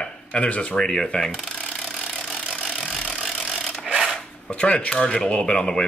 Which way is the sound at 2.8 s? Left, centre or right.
Left.